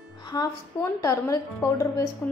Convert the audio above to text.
Half spoon turmeric powder వేసుకుందాం.